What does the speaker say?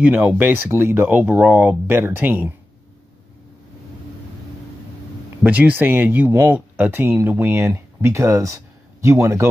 You know, basically the overall better team. But you saying you want a team to win because you want to go